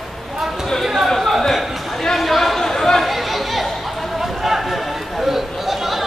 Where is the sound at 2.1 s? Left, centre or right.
Centre.